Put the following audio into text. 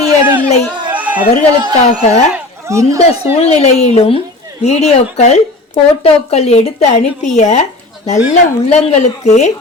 முடியவில்லை. அவர்களுக்காக இந்த சூழ்நிலையிலும் வீடியோக்கள், போட்டோக்கள் எடுத்து அனுப்பிய நல்ல உள்ளங்களுக்கு.